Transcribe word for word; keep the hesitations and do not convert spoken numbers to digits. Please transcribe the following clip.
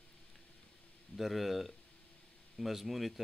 در مضمون.